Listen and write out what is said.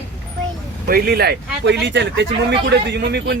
पहिलीला आहे. पहिलीच्या. त्याची मम्मी कुठे? तुझी मम्मी कोण?